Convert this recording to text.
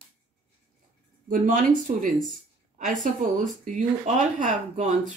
Good morning, students. I suppose you all have gone